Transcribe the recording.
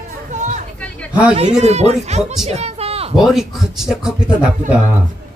아, 얘네들 머리 진짜 컴퓨터 나쁘다.